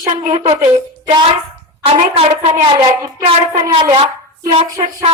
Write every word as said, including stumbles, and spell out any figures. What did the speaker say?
घेत होते त्यावेळेस अनेक अडचणी आल्या. इतक्या अडचणी आल्या की अक्षरशः.